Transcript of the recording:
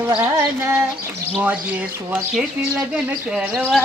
કરવાના મોજે શોખેથી લગન કરવા.